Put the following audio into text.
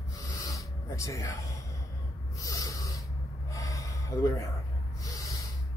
Exhale. Other way around.